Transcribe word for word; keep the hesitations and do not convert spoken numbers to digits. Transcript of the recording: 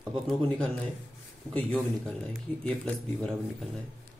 अब अपनों को निकालना है, उनका योग निकालना है कि ए प्लस बी बराबर निकालना है।